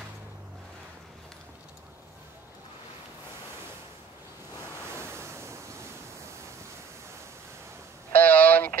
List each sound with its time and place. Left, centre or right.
4.9 s waves: right
8.1 s vehicle: left